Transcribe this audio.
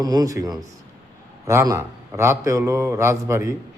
মুন্সিগঞ্জ। রানা, রাতে হলো রাজবাড়ী।